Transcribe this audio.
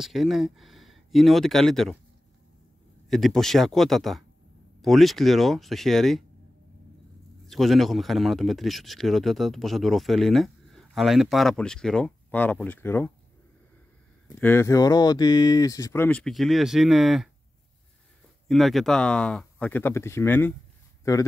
Και είναι ό,τι καλύτερο. Εντυπωσιακότατα. Πολύ σκληρό στο χέρι. Δυστυχώς δεν έχω μηχάνημα να το μετρήσω τη σκληρότητα, το πόσο ντουροφέλ είναι. Αλλά είναι πάρα πολύ σκληρό. Πάρα πολύ σκληρό. Θεωρώ ότι στις πρώιμες ποικιλίες είναι αρκετά πετυχημένη. Θεωρείται.